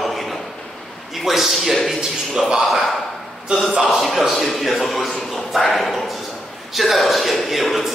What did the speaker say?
品了，因为 CMP 技术的发展，这是早期没有 CMP 的时候就会是用这种再流动制程，现在有 CMP，我就直。